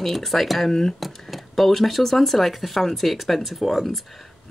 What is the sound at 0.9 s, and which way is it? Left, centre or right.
Speech, centre.